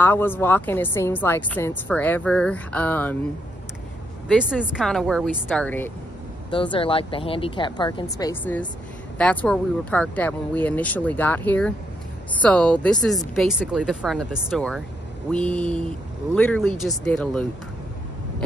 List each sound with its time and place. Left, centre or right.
0.0 s speech: centre
4.3 s speech: centre
6.5 s speech: centre